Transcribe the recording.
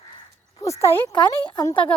పూస్తాయి, కానీ అంతగా.